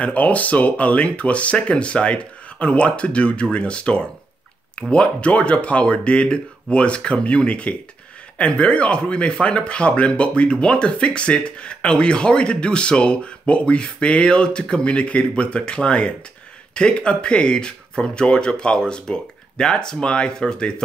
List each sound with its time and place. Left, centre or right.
0.0 s speech: left